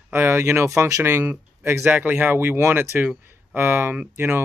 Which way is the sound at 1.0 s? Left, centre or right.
Right.